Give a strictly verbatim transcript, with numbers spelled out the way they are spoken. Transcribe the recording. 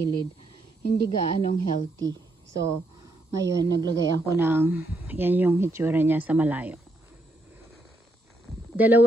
Gilid. Hindi gaanong healthy. So, ngayon, naglagay ako ng, yan yung hitsura niya sa malayo. Dalawa.